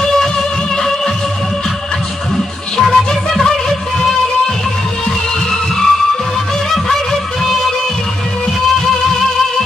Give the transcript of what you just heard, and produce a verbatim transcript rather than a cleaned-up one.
शोला जैसे भड़के रे, दिल मेरा धड़के रे।